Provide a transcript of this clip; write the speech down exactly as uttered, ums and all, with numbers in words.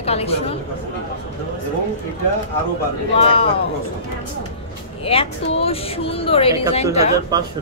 Collection. এবং এটা আরো বাড়বে, এক লাখ ক্রস হবে। এত সুন্দর এই ডিজাইনটা।